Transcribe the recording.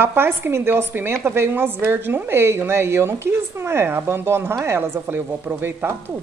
O rapaz que me deu as pimentas veio umas verdes no meio, né? E eu não quis, né, abandonar elas. Eu falei, eu vou aproveitar tudo.